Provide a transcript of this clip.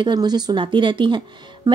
लेकर मुझे सुनाती रहती हैं।